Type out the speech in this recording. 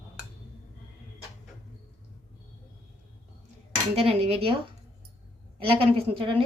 అంతేనండి వీడియో ఎలా కనిపిస్తుంది చూడండి.